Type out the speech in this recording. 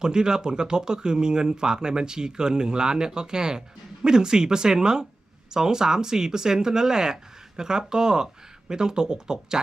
คนที่ได้รับผลกระทบก็คือมีเงินฝากในบัญชีเกิน 1 ล้านเนี่ยก็แค่ไม่ถึง 4%มั้ง 2 3 4%เท่านั้นแหละนะครับ ก็ไม่ต้องตกอกตกใจ